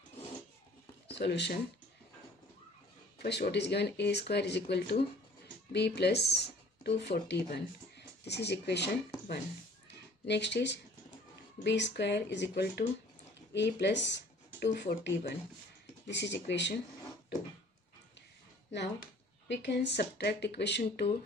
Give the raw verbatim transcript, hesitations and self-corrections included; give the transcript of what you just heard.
Solution. First, what is given? A square is equal to b plus two forty-one. This is equation one. Next is b square is equal to a plus two forty-one. This is equation two. Now we can subtract equation two.